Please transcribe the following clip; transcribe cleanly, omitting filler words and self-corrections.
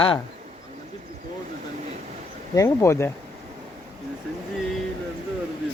எங்கே போகுது? இது செஞ்சியிலேருந்து வருது.